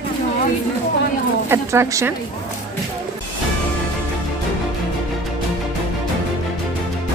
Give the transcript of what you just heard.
Attraction.